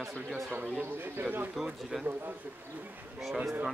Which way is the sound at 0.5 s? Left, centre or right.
Right.